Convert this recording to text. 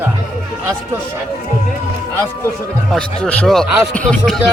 800, 800 টাকা। 800। 800 টাকা।